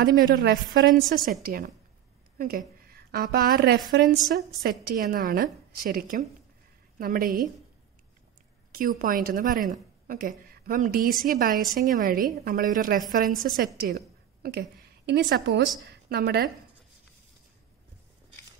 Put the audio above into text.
ആദ്യമേ ഒരു reference set ചെയ്യണം. ഓക്കെ, അപ്പോൾ ആ റെഫറൻസ് സെറ്റ് ചെയ്യുന്നതാണ് ശരിക്കും നമ്മുടെ ഈ ക്യൂ പോയിന്റ് എന്ന് പറയുന്നത്. ഓക്കെ, അപ്പം DC biasing വഴി നമ്മളൊരു റെഫറൻസ് സെറ്റ് ചെയ്തു. ഓക്കെ, ഇനി സപ്പോസ് നമ്മുടെ